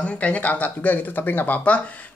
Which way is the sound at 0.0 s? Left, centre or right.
Centre.